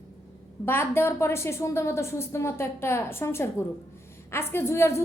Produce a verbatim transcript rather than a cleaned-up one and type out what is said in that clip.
বাদ দেওয়ার পরে সে সুন্দর মতো সুস্থ মতো একটা সংসার করুক। আজকে জুয়ার।